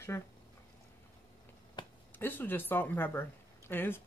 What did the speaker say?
Sure. This was just salt and pepper. And it's